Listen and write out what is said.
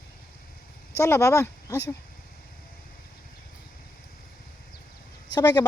চলো বাবা আসো। সবাইকে।